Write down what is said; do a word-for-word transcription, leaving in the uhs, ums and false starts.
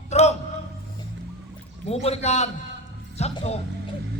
ตรง หมู่บริการ ชักธง